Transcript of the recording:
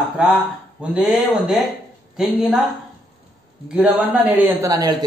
ಮಾತ್ರ ಒಂದೇ ಒಂದೇ ತೆಂಗಿನ ಗಿಡವನ್ನು ನೆಡಿ ಅಂತ ನಾನು ಹೇಳ್ತೀನಿ.